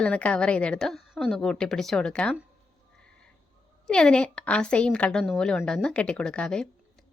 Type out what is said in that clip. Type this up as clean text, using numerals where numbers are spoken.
ഒന്ന് കവർ ചെയ്തെടുത്ത് ഒന്ന് കൂട്ടി പിടിച്ചു കൊടുക്കാം. ഇനി അതിനെ ആ സെയിം കളർ നൂല് കൊണ്ടൊന്ന് കെട്ടിക്കൊടുക്കാവേ.